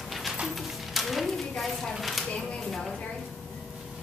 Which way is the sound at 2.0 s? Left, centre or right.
Centre.